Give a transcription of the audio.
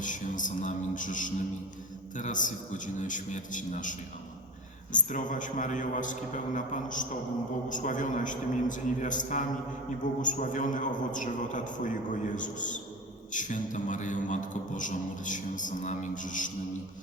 Się za nami grzesznymi, teraz i w godzinę śmierci naszej. Amen. Zdrowaś Maryjo, łaski pełna, Pan z Tobą, błogosławionaś Ty między niewiastami i błogosławiony owoc żywota Twojego, Jezus. Święta Maryjo, Matko Boża, módl się za nami grzesznymi,